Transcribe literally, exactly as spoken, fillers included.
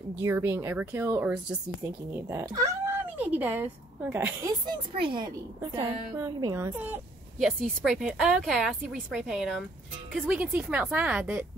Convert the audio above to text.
You're being overkill, or is just you think you need that? I mean, maybe both. Okay. This thing's pretty heavy. Okay. So. Well, you're being honest. Yes, you spray paint. Okay, I see where you spray paint them. Because we can see from outside that.